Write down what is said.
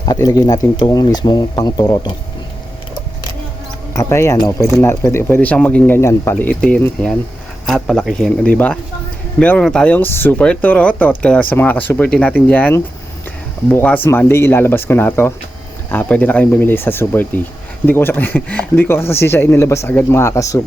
At ilagay natin itong mismong pang torotot. At ayan, oh, pwede siyang maging ganyan, paliitin, yan, at palakihin, di ba? Meron na tayong super torotot. Kaya sa mga ka-super T natin dyan, bukas Monday ilalabas ko na to. Pwede na kayong bumili sa Super T. Hindi ko kasi siya inilabas agad, mga ka-super.